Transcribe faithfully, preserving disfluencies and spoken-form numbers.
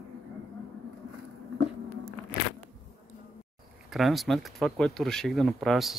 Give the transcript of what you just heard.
В крайна сметка това, което реших да направя с